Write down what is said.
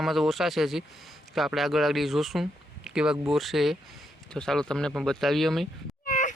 આમાં તો ઓછા છે હજી, તો આપણે આગળ આગળ જોશું કેવા બોર છે. તો ચાલો તમને પણ બતાવીએ અમે.